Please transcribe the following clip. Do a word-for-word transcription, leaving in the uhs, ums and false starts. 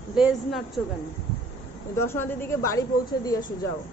লেজ নাড়ছো কেন? দর্শনা দিদিকে বাড়ি পৌঁছে দিয়ে এসো, যাও।